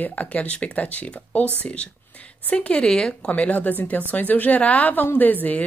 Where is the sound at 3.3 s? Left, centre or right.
Left.